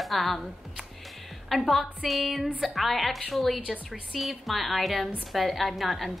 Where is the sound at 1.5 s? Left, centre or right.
Centre.